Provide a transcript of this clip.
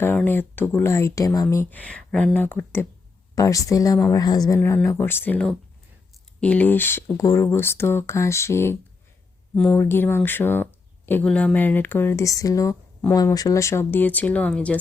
কারণে এতগুলো আইটেম আমি রান্না করতে পারছিলাম। আমার হাজব্যান্ড রান্না করছিল ইলিশ, গরু গোস্ত, খাসি, মুরগির মাংস, এগুলা ম্যারিনেট করে দিচ্ছিল, ময় মশলা সব দিয়েছিল। আমি জাস্ট।